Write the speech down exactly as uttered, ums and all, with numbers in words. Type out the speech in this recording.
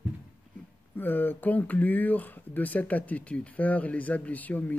euh, conclure de cette attitude, faire les ablutions?